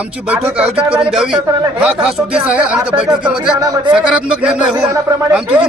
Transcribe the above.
आमची बैठक आयोजित करून द्यावी, हा खास उद्देश आहे. आणि त्या बैठकीमध्ये सकारात्मक निर्णय होऊन आमची जी